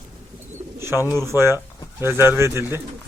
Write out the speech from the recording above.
Şanlıurfa'ya rezerve edildi.